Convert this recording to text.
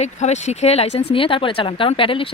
ভাবে শিখে লাইসেন্স নিয়ে তারপরে চালান, কারণ প্যাডেল রিক্সা।